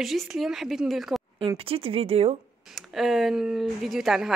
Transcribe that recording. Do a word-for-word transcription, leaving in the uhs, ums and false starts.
Juste اليوم حبيت ندير لكم une petite vidéo، الفيديو تاع نهار.